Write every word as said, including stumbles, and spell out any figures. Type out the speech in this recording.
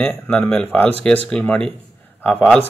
ನನ್ನ ಮೇಲೆ ಫಾಲ್ಸ್ ಕೇಸ್ಗಳು ಮಾಡಿ ಆ ಫಾಲ್ಸ್.